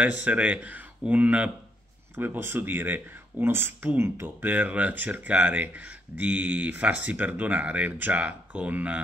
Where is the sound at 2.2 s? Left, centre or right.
Right.